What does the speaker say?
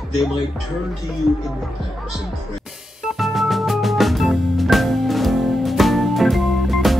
They might turn to you in repentance and pray.